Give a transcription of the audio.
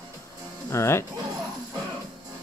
Alright.